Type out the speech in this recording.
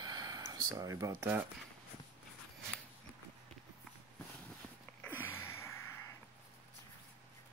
Sorry about that.